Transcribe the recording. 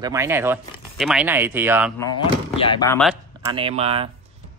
Cái máy này thôi. Cái máy này thì nó dài 3 mét. Anh em.